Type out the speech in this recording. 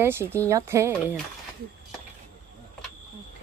Chỉ đi nhớ thế.